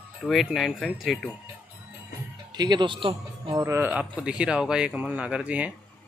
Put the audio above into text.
289532। ठीक है दोस्तों, और आपको दिख ही रहा होगा ये कमल नागर जी हैं।